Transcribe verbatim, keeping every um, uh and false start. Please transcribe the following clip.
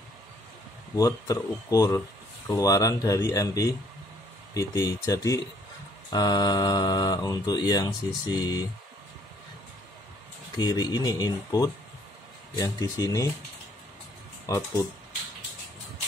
Watt terukur keluaran dari M P P T. Jadi uh, untuk yang sisi kiri ini input, yang di sini output.